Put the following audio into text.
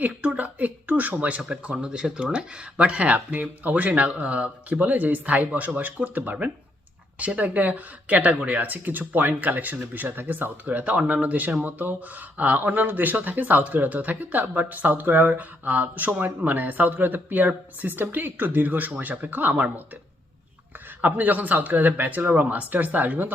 একটু একটু সময় সাপেক্ষ অন্য দেশের তুলনায়, বাট হ্যাঁ, আপনি অবশ্যই না কি বলে যে স্থায়ী বসবাস করতে পারবেন। সেটা একটা ক্যাটাগরি আছে, কিছু পয়েন্ট কালেকশনের বিষয় থাকে সাউথ কোরিয়াতে, অন্যান্য দেশের মতো, অন্যান্য দেশেও থাকে, সাউথ কোরিয়াতেও থাকে। তা বাট সাউথ কোরিয়ার সময় মানে সাউথ কোরিয়াতে পিআর সিস্টেমটি একটু দীর্ঘ সময় সাপেক্ষ আমার মতে। আপনি যখন সাউথ কোরিয়াতে ব্যাচেলর বা মাস্টার্সে আসবেন।